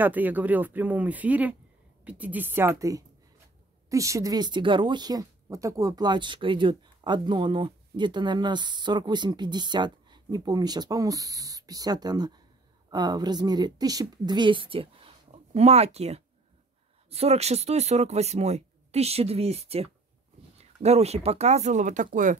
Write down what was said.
Я говорила в прямом эфире. 50-й. 1200 горохи. Вот такое платьишко идет. Одно оно. Где-то, наверное, 48-50. Не помню сейчас. По-моему, 50 она в размере. 1200. Маки. 46-й, 48-й. 1200. Горохи показывала. Вот такое.